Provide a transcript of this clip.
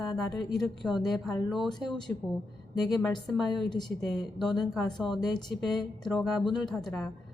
나를 일으켜 내 발로 세우시고 내게 말씀하여 이르시되 너는 가서 네 집에 들어가 문을 닫으라.